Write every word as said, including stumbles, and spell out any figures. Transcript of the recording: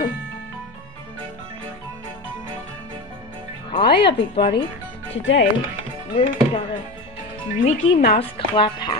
Hi everybody. Today we're gonna Mickey Mouse Clubhouse.